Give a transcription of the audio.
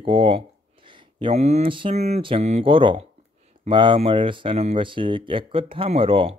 용심정고로 마음을 쓰는 것이 깨끗함으로.